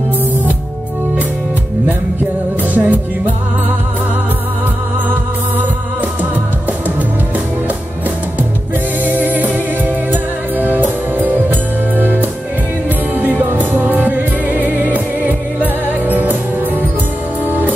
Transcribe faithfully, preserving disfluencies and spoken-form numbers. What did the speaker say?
Nem kell senki más. Félek, én mindig attól félek.